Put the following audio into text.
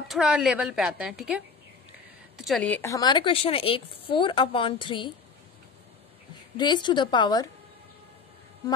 थोड़ा लेवल पे आते हैं, ठीक है। तो चलिए हमारा क्वेश्चन है एक 4/3 raise to the power।